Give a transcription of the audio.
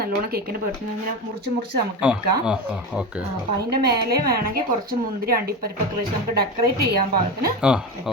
നല്ലോണം കേക്കിന്റെ പുറത്ത് ഇങ്ങനെ മുറിച്ച് മുറിച്ച് നമുക്ക് എടുക്കാം. അപ്പൊ അതിന്റെ മേലെ വേണമെങ്കിൽ കുറച്ച് മുന്തിരി അണ്ടിപ്പരിപ്പൊക്കെ വെച്ച് നമുക്ക് ഡെക്കറേറ്റ് ചെയ്യാൻ പാകത്തിന്.